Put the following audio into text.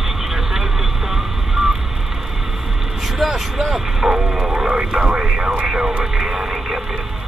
Je suis là, je suis là. Oh, là, il parlait Jean Guyane.